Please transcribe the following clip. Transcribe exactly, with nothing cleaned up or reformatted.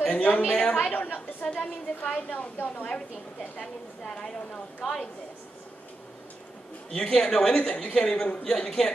And young man? If I don't know, so that means if I don't, don't know everything, that, that means that I don't know if God exists. You can't know anything. You can't even, yeah, you can't.